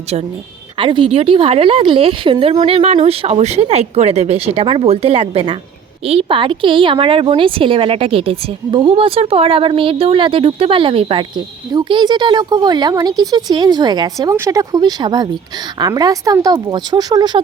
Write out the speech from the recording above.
জন্যে। আর ভিডিওটি ভালো লাগলে সুন্দর মনের মানুষ অবশ্যই লাইক করে দেবে, সেটা আমার বলতে লাগবে না। এই পার্কেই আমার আর বোনের ছেলেবেলাটা কেটেছে। বহু বছর পর আবার মেয়ের দৌলাতে ঢুকতে পারলাম এই পার্কে। ঢুকেই যেটা লক্ষ্য করলাম, অনেক কিছু চেঞ্জ হয়ে গেছে এবং সেটা খুবই স্বাভাবিক। আমরা আসতাম তাও বছর 16-17।